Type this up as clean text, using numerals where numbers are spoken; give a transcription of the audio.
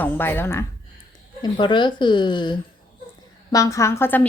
2ใบแล้วนะ Emperor คือ บางครั้งเขาจะมี